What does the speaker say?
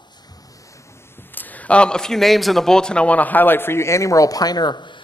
A few names in the bulletin I want to highlight for you. Annie Merle Piner.